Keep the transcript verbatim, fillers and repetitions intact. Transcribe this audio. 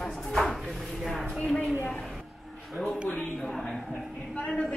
Ay, maiya. But hopefully, no, ano. Parang.